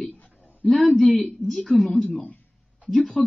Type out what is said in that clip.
L'un des 10 commandements du programme.